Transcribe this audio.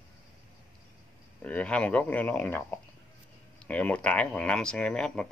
Hai một gốc nhưng nó cũng nhỏ, một cái khoảng 5 cm, một.